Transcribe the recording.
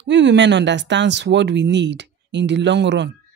We women understands what we need in the long run.